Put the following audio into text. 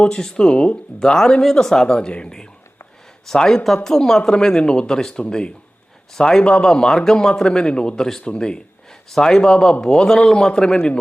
ఆలోచిస్తూ దాని మీద సాధన చేయండి. సాయి తత్వం మాత్రమే నిన్ను ఉద్ధరిస్తుంది. సాయిబాబా మార్గం మాత్రమే నిన్ను ఉద్ధరిస్తుంది. సాయిబాబా బోధనలు మాత్రమే నిన్ను.